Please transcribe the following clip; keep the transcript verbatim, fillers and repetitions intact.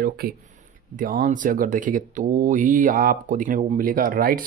Okay, ध्यान से अगर देखेंगे तो ही आपको दिखने को मिलेगा। राइट।